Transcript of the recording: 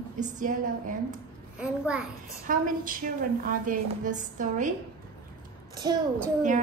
It's yellow and white. How many children are there in the story? Two. There.